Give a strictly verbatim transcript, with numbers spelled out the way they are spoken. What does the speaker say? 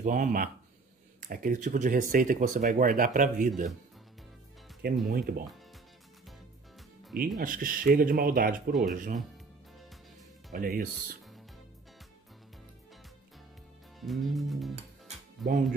Vão amar. É aquele tipo de receita que você vai guardar pra vida, que é muito bom. E acho que chega de maldade por hoje, não? Olha isso. Hum, bom.